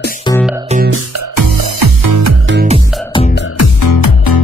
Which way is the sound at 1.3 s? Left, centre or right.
Right.